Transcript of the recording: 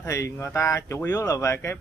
Thì người ta chủ yếu là về cái.